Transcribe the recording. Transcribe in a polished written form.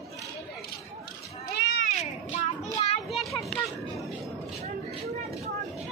दादी आ गया था तो।